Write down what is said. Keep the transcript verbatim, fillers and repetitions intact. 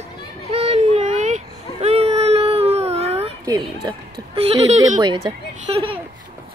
के हुन्छ? त्यो बोयो।